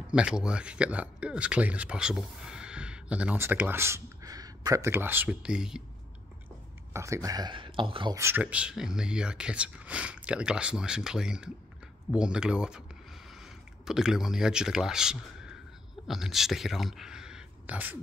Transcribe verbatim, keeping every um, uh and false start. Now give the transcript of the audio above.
Metal work, get that as clean as possible, and then onto the glass. Prep the glass with the, I think they're alcohol strips in the uh, kit. Get the glass nice and clean, warm the glue up, put the glue on the edge of the glass and then stick it on.